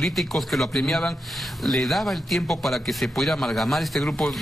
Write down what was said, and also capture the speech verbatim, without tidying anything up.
Políticos que lo apremiaban, le daba el tiempo para que se pudiera amalgamar este grupo.